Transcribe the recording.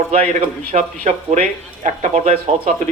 পর্যায়ে এরকম হিসাব টিসাব করে একটা পর্যায়ে সলসা।